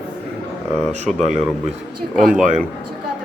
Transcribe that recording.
Що далі робити? Чекати. Онлайн. Чекати.